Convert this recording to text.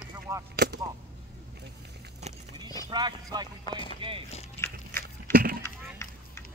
Watching. Come on. We need to practice like we play the game.